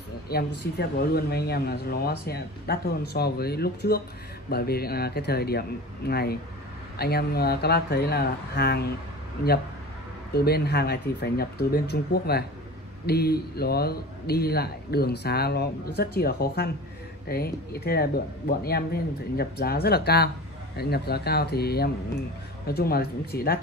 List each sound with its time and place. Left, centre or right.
0.3 s speech: left
10.3 s speech: left